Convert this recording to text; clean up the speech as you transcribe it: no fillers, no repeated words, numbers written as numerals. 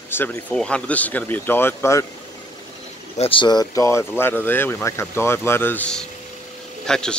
7400. This is going to be a dive boat. That's a dive ladder there. We make up dive ladders, patches.